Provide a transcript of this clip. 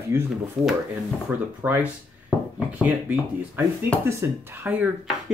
I've used them before, and for the price, you can't beat these. I think this entire